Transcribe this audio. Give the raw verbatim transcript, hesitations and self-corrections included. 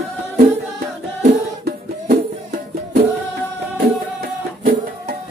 (no speech)